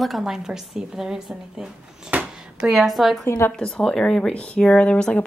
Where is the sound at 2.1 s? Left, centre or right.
Right.